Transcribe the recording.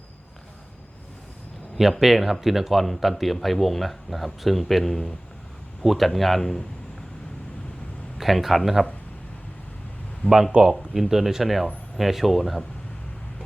เฮียเป้งนะครับธินกรตันติอำไพวงศ์นะครับ ซึ่งเป็น ผู้จัดงาน แข่งขันนะครับ บางกอก International Hair Show นะครับ